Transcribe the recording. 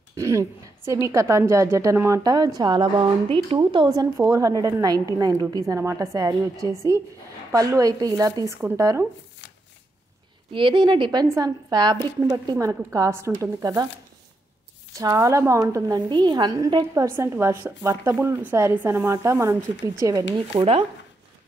Semi katan georgette అనమాట. చాలా బాగుంది. 2499 రూపీస్ అనమాట శారీ వచ్చేసి. పళ్ళు అయితే ఇలా తీసుకుంటారు. ఏదైనా డిపెండ్స్ ఆన్ ఫ్యాబ్రిక్ని బట్టి మనకు కాస్ట్ ఉంటుంది కదా. చాలా బాగుంటుందండి. 100% వర్తబుల్ శారీస్ అనమాట మనం చూపించేవన్నీ కూడా.